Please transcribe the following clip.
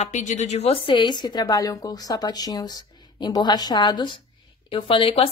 A pedido de vocês que trabalham com sapatinhos emborrachados, eu falei com a